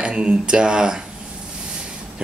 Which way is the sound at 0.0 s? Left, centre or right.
Right.